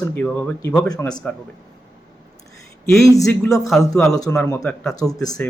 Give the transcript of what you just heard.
কিভাবে হবে, কিভাবে সংস্কার হবে, এই যেগুলো ফালতু আলোচনার মতো একটা চলতেছে।